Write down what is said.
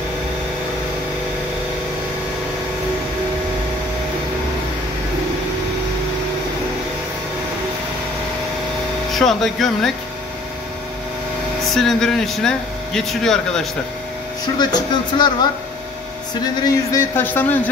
Şu anda gömlek silindirin içine geçiliyor arkadaşlar. Şurada çıkıntılar var. Silindirin yüzeyi taşlanınca